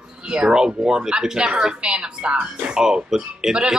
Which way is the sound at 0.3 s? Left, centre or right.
Centre.